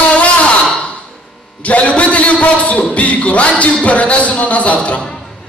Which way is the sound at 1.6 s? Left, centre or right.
Left.